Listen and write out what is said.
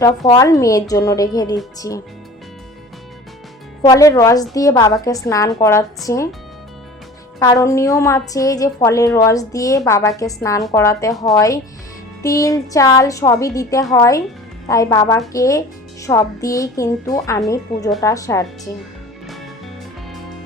ফল মেয়ের জন্য রেখে দিচ্ছি। ফলের রস দিয়ে বাবাকে স্নান করাচ্ছি, কারণ নিয়ম আছে যে ফলের রস দিয়ে বাবাকে স্নান করাতে হয়, তিল চাল সবই দিতে হয়। তাই বাবাকে সব দিয়েই কিন্তু আমি পুজোটা সারছি।